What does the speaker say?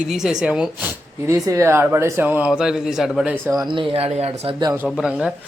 తీసేసాము, ఇది తీసి ఆడ పడేసాము, అవతల తీసి ఆడ పడేసాము, అన్నీ ఆడ ఆడ సర్దాము శుభ్రంగా.